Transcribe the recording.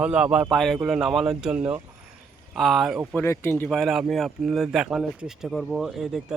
হলো আবার পায়রাগুলো নামানোর জন্য। আর ওপরের তিনটি পায়রা আমি আপনাদের দেখানোর চেষ্টা করব। এই দেখতে।